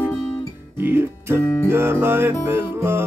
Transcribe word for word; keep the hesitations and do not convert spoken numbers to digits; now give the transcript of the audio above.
You took your life as love.